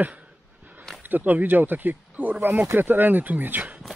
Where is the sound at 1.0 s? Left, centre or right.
Right.